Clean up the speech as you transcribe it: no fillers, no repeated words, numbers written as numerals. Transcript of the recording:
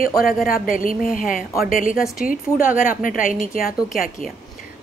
और अगर आप दिल्ली में हैं और दिल्ली का स्ट्रीट फूड अगर आपने ट्राई नहीं किया तो क्या किया।